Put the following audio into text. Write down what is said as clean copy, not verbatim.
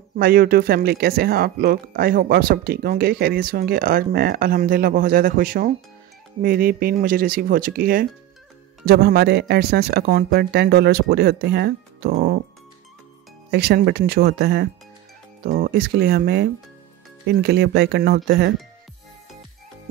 My YouTube family, कैसे हैं आप लोग? I hope आप सब ठीक होंगे, खैरियत से होंगे। आज मैं अल्हम्दुलिल्लाह बहुत ज़्यादा खुश हूँ। मेरी पिन मुझे रिसीव हो चुकी है। जब हमारे एडसेंस अकाउंट पर $10 पूरे होते हैं तो action button show होता है, तो इसके लिए हमें पिन के लिए अप्लाई करना होता है।